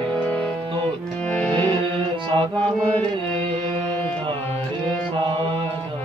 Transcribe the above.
तो रे सा गा म रे गा रे सा।